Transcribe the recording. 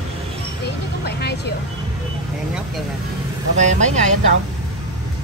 Thì ít nhất cũng phải 2 triệu. Em nhóc chân nè. Mà về mấy ngày anh Trọng?